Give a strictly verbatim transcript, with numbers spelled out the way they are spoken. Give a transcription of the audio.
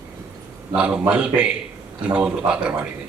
ನಾನು ಮಲ್ಪೆ ಅನ್ನೋ ಒಂದು ಪಾತ್ರ ಮಾಡಿದ್ದೀನಿ.